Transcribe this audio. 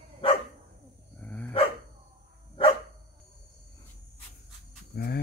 Đấy.